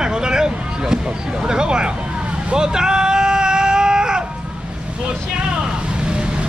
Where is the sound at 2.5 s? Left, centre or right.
Centre.